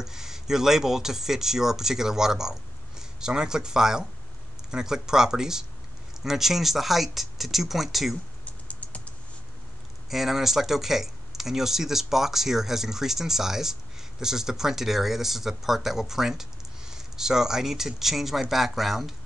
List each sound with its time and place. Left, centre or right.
0.0 s speech: centre
8.5 s typing: centre
10.0 s speech: centre